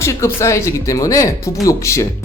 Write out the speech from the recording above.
욕실급 사이즈이기 때문에 부부 욕실.